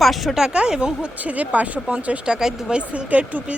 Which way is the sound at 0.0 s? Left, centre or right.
Centre.